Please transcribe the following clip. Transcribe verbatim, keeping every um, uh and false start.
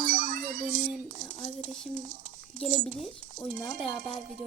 Ve benim arkadaşım gelebilir oyuna, beraber video.